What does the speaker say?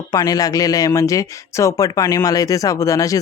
पाणी लागलेलं आहे, म्हणजे चौपट पाणी मला इथे साबुदाणा.